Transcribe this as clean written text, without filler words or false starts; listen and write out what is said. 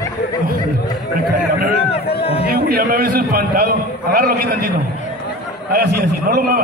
Oye, güey, ya me habías espantado. Agárralo aquí tantito. Haga así, así, no lo mueva.